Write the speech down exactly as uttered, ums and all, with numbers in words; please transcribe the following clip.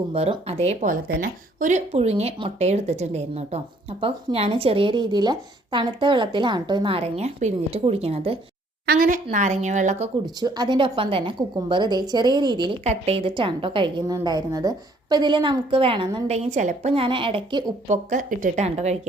കുക്കുംബറും അതേപോലെ തന്നെ ഒരു പുഴുങ്ങിയ മുട്ടയും എടുത്തിട്ടുണ്ടായിരുന്നു കേട്ടോ. അപ്പോൾ ഞാൻ ചെറിയ രീതിയിൽ തണുത്ത വെള്ളത്തിലാണ് കേട്ടോ ഈ നാരങ്ങ പിഴിഞ്ഞിട്ട് കുടിക്കണത്. അങ്ങനെ നാരങ്ങ വെള്ളമൊക്കെ കുടിച്ചു. അതിന്റെ ഒപ്പം തന്നെ കുക്കുംബർ ഇതേ ചെറിയ രീതിയിൽ കട്ട് ചെയ്തിട്ടാണ് കേട്ടോ കഴിക്കുന്നുണ്ടായിരുന്നത്. അപ്പോൾ ഇതിൽ നമുക്ക് വേണമെന്നുണ്ടെങ്കിൽ ചിലപ്പോൾ ഞാൻ ഇടയ്ക്ക് ഉപ്പൊക്കെ ഇട്ടിട്ടാണ് കേട്ടോ കഴിക്കുക.